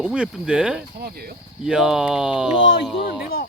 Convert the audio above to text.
너무 예쁜데? 사막이에요? 이야. 와, 이거는 내가.